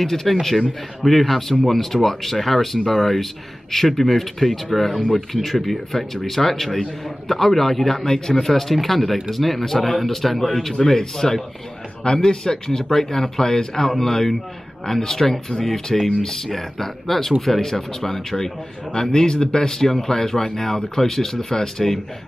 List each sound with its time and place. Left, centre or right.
0.0 s speech: centre
11.0 s speech: left
18.9 s speech: left